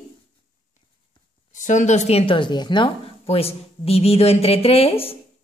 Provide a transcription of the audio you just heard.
Son 210, ¿no? Pues divido entre 3.